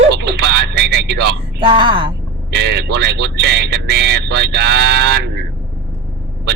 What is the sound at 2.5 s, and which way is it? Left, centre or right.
Speech, right.